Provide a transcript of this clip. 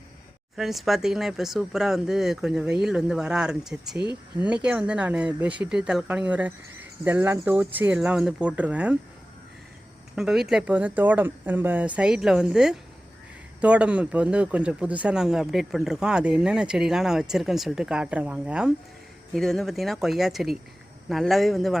Friends பார்த்திங்கன்னா இப்போ சூப்பராக வந்து கொஞ்சம் வெயில் வந்து வர ஆரம்பிச்சிருச்சு. இன்றைக்கே வந்து நான் பெட்ஷீட்டு, தலைக்காணி உரை இதெல்லாம் துவச்சி எல்லாம் வந்து போட்டுருவேன். நம்ம வீட்டில் இப்போ வந்து தோட்டம், நம்ம சைடில் வந்து தோட்டம் இப்போ வந்து கொஞ்சம் புதுசாக நாங்கள் அப்டேட் பண்ணிருக்கோம். அது என்னென்ன செடிலாம் நான் வச்சுருக்கேன்னு சொல்லிட்டு காட்டுறேன் வாங்க. இது வந்து பார்த்திங்கன்னா கொய்யா செடி நல்லாவே வந்து.